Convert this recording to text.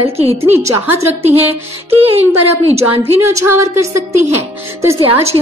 की इतनी चाहत रखती हैं कि ये इन पर अपनी जान भी न्यौछावर कर सकती हैं। तो इसलिए आज की।